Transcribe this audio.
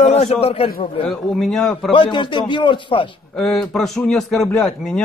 Хорошо. Dar care problema? У меня проблема в том, Păi tu ești debil, orice faci. Прошу не оскорблять меня.